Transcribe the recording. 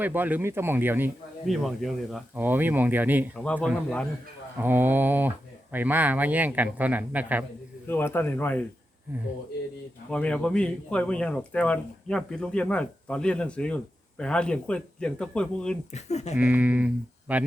ยบ่หรือมีแตะหมองเดียวนี่ มีหม่องเดียวเลยละ อ๋อมีหมองเดียวนี่ แต่ว่าเบิ่งน้ำหลาน อ๋อไปมาแย่งกันเท่านั้นนะครับ คือว่าตอนน้อย อืม ๆพ่อแม่บ่มีควายบ่หยังหรอกแต่ว่ายามปิดโรงเรียนมาตอนเรียนหนังสืออยู่ไปหาเลี้ยงควายเลี้ยงแตะควายผู้อื่น อืมบัด